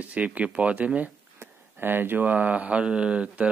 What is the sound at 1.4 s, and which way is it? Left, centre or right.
Speech, right.